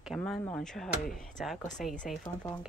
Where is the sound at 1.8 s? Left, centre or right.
Left.